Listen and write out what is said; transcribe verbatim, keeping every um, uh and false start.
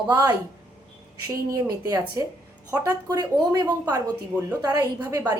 সবাই সেই নিয়ে মেতে আছে। হঠাৎ করে ওম এবং পার্বতী বলল, তারা এইভাবে বাড়ি।